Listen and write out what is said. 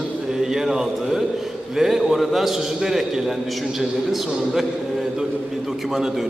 Yer aldığı ve oradan süzülerek gelen düşüncelerin sonunda bir dokümana dönüştüğü.